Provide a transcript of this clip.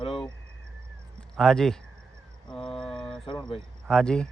Hello. હાજી. સરવણભાઈ. હાજી.